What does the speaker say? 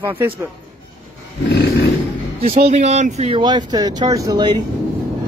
On Facebook. Just holding on for your wife to charge the lady.